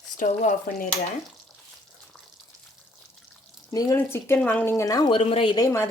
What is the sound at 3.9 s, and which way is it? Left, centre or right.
Speech, left.